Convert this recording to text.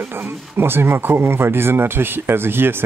Muss ich mal gucken, weil die sind natürlich, also hier ist